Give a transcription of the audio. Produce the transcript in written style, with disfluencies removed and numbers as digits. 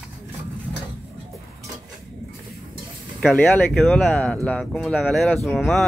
Calidad le quedó como la galera a su mamá.